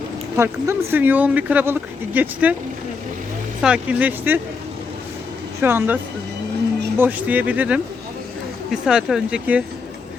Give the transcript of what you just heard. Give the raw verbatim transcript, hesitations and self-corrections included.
Farkında mısın? Yoğun bir kalabalık geçti. Sakinleşti. Şu anda boş diyebilirim. Bir saat önceki.